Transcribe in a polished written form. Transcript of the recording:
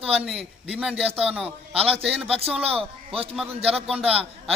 Demand చేస్తా ఉన్నాం. అలా చేయని పక్షంలో పోస్ట్ మార్టం జరగకుండా.